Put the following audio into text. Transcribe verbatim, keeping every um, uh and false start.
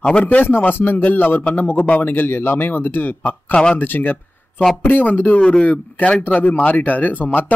அவர் பேசின வசனங்கள், அவர் பண்ண முகபாவனைகள் எல்லாமே வந்துட்டு பக்காவாக இருந்துச்சுங்க. ஸோ அப்படியே வந்துட்டு ஒரு கேரக்டராகவே மாறிட்டாரு. ஸோ மற்ற